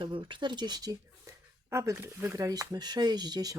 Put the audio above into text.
To był 40, a wygraliśmy 60.